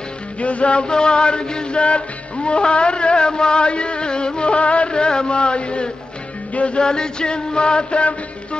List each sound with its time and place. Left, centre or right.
0.4 s music: left
0.8 s music: left
4.9 s music: left
6.8 s music: left